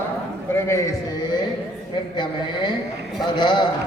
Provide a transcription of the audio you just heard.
ప్రవేశే నిర్గమే తథా.